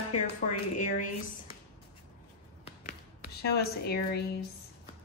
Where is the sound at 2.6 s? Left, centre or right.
Left.